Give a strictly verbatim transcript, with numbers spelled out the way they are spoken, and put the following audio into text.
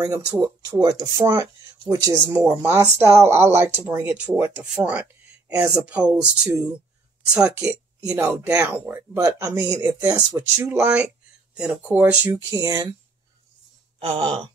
Bring them to, toward the front, which is more my style. I like to bring it toward the front as opposed to tuck it, you know, downward. But I mean, if that's what you like, then of course you can uh,